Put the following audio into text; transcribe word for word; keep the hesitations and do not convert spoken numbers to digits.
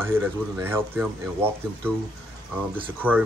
Here that's willing to help them and walk them through um, this aquarium.